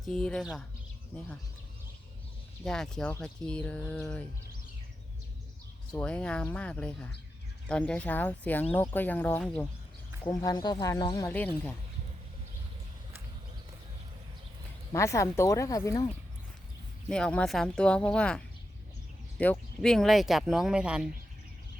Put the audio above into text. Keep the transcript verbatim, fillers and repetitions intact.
จีเลยค่ะ นี่ค่ะ หญ้าเขียวขจีเลย สวยงามมากเลยค่ะ ตอนเช้าๆเสียงนกก็ยังร้องอยู่ กุมพันก็พาน้องมาเล่นค่ะ หมาสามตัวแล้วค่ะพี่น้อง นี่ออกมาสามตัวเพราะว่า เดี๋ยววิ่งไล่จับน้องไม่ทัน